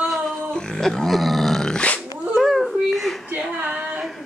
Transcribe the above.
Woo for your dad.